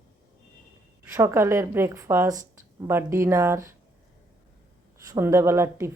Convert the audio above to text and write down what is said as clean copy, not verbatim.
সকালের ব্রেকফাস্ট বা ডিনার, সন্ধ্যাবেলার টিফিন।